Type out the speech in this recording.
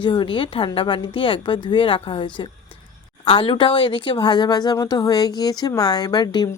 ঝরিয়ে ঠান্ডা পানি দিয়ে একবার ধুয়ে রাখা হয়েছে। আলুটাও এদিকে ভাজা ভাজা মতো হয়ে গিয়েছে। মা এবার ডিম।